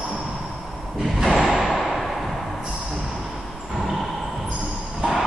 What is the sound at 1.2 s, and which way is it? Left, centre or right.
Thump, centre.